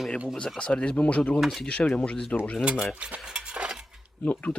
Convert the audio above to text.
Мірі був би за косарь. Десь би, може, в другому місці дешевле, може, десь дороже, не знаю. Ну, тут.